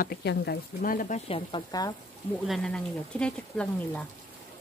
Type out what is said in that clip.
Yan guys, lumalabas yan pagka umuulan na ng yelo. Chinecheck lang nila.